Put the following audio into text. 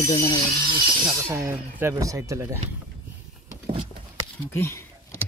Doon na ngayon is naka sa driver side talaga. Okay.